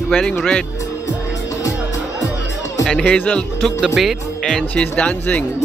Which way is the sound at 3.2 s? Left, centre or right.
Left.